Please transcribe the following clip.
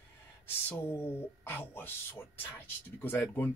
So I was so touched because I had gone.